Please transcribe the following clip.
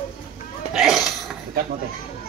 Dekat mo te.